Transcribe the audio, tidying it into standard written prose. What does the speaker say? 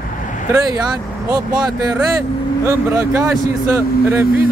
3 ani o poate reîmbrăca și să revină.